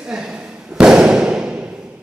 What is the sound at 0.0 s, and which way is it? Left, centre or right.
Thump, centre.